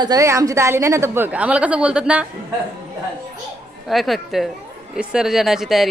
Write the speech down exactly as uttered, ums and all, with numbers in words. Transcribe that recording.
आमची तर आली नाही ना, तर बघ आम्हाला कसं बोलतात ना. काय फक्त विसर्जनाची तयारी.